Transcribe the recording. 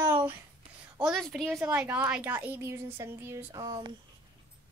So, all those videos that I got 8 views and 7 views.